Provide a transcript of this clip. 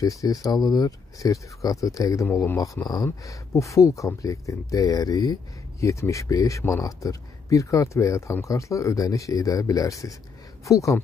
İstehsalıdır. Sertifikatı təqdim olunmaqla bu full komplektin dəyəri 75 manatdır. Bir kart və ya tam kartla ödəniş edə bilərsiniz. Full komplekt.